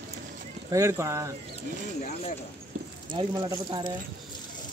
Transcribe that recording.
పైగడుకోనా? యాడికి మళ్ళీ అట్టపోతారే?